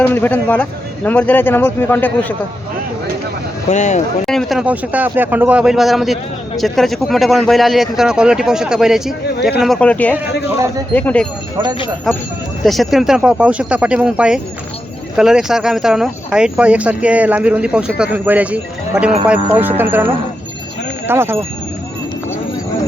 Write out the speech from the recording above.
मध्ये भेटेल तुम्हाला. नंबर दिला आहे, त्या नंबर तुम्ही कॉन्टॅक्ट करू शकता. कोणी कोणी? आणि मित्रांनो, पाहू शकता, आपल्या खंडोबा बैल बाजारामध्ये शेतकऱ्याचे खूप मोठ्या प्रमाणात बैल आलेले आहेत. मित्रांनो, क्वालिटी पाहू शकता बैलाची, एक नंबर क्वालिटी आहे. एक मिनिट, एक. हा, त्या शेतकरी मित्रांनो, पाहू शकता, पाठीमागून पाय, कलर एकसारखा आहे मित्रांनो. हाईट एकसारखी आहे, लांबी रुंदी पाहू शकता तुम्ही बैलाची. पाठीमागून पाय पाहू शकता मित्रांनो. थांबा थांबा.